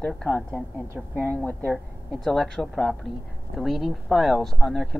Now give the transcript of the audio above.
Their content, interfering with their intellectual property, deleting files on their